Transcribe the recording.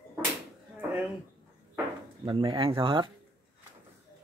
Mình mày ăn sao hết.